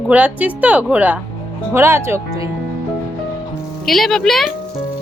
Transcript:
ঘোরাচ্ছিস তো, ঘোরা ঘোরা চোখ তুই। কিলে বাবলে?